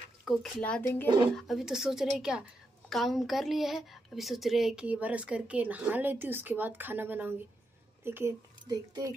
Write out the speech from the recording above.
को खिला देंगे। अभी तो सोच रहे क्या काम कर लिए है, अभी सोच रहे हैं कि ब्रश करके नहा लेती हूँ, उसके बाद खाना बनाऊंगी। लेकिन देखते हैं।